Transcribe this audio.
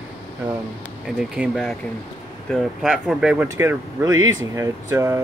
And then came back and the platform bed went together really easy. It